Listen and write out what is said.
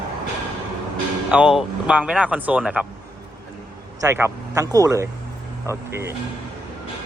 เอาวางไว้หน้าคอนโซลนะครับ ใช่ครับ ทั้งคู่เลย โอเค